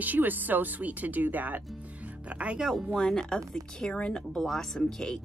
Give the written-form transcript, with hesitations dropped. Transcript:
She was so sweet to do that. But I got one of the Karen Blossom Cake.